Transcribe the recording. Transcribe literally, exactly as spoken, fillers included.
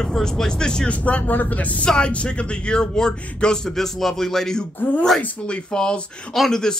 First place, this year's frontrunner for the Side Chick of the Year award goes to this lovely lady who gracefully falls onto this.